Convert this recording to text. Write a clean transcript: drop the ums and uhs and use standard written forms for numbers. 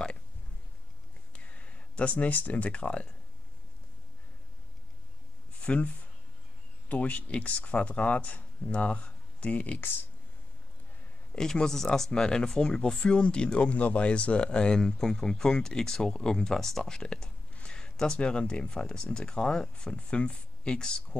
Das nächste Integral 5 durch x Quadrat nach dx. Ich muss es erstmal in eine Form überführen, die in irgendeiner Weise ein Punkt, Punkt, Punkt, x hoch irgendwas darstellt. Das wäre in dem Fall das Integral von 5x hoch.